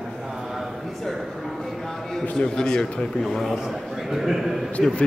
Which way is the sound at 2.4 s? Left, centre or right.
Centre.